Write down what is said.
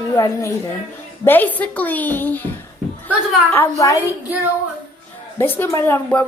Writing either. Basically, I'm writing. Basically, I'm writing.